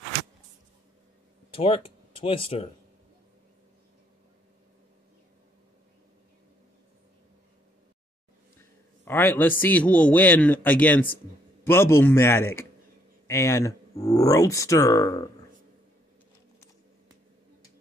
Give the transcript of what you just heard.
Torque Twister. All right, let's see who will win against Bubblematic and Roadster.